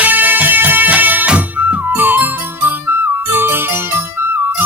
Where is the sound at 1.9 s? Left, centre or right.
Right.